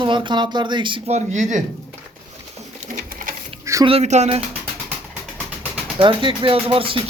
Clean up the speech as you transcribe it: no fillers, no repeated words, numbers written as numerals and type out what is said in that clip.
Var. Kanatlarda eksik var. 7. Şurada bir tane erkek beyazı var.